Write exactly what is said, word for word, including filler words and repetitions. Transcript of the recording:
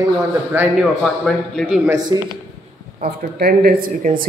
On the brand new apartment, little messy. After ten days, you can see.